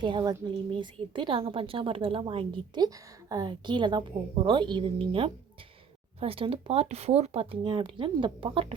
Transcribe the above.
சேவங்களையுமே சேர்த்து நாங்கள் பஞ்சாமிர்தம்லாம் வாங்கிட்டு கீழே தான் போக போகிறோம். இது நீங்கள் ஃபஸ்ட்டு வந்து பார்ட் 4 பார்த்தீங்க அப்படின்னா, இந்த பார்ட்